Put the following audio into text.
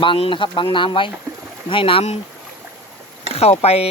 บังนะครับ บังน้ำไว้ไม่ให้น้ำ เข้าไป